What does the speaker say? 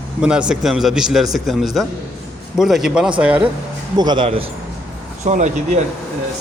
Bunları sıktığımızda, dişlileri sıktığımızda buradaki balans ayarı bu kadardır. Sonraki diğer